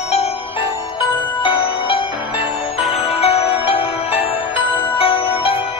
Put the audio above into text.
(no speech)